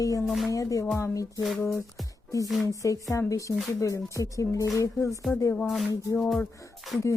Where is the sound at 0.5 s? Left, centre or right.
Left.